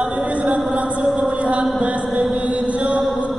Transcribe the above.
Ini sedang berlangsung pemilihan Best Baby in Show.